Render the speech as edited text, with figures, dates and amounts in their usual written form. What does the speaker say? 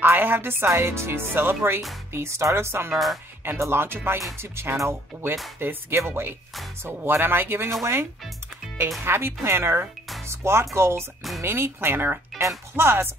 I have decided to celebrate the start of summer and the launch of my YouTube channel with this giveaway. So what am I giving away? A Happy Planner Squad Goals mini planner, and plus